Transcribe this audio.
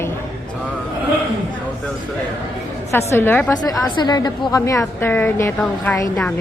Sa Hotel Solaire. Sa Soler. Soler na po kami after netong kain namin.